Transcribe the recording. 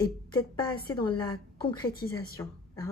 Et peut-être pas assez dans la concrétisation.